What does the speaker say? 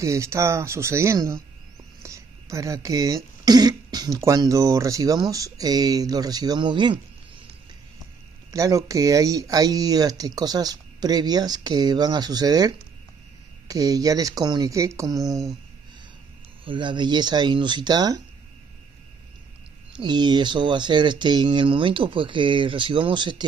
Que está sucediendo, para que cuando recibamos, lo recibamos bien. Claro que hay cosas previas que van a suceder, que ya les comuniqué, como la belleza inusitada, y eso va a ser en el momento pues que recibamos.